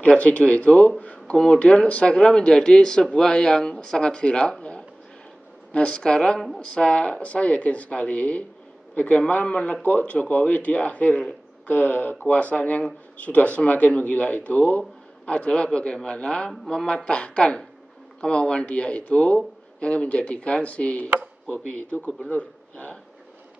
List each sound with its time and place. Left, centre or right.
0.0 s a man's voice: left
1.3 s a man's voice: centre
22.3 s a man's voice: left